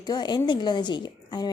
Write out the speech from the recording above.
എന്തെങ്കിലും ഒന്ന് ചെയ്യും. അതിന്.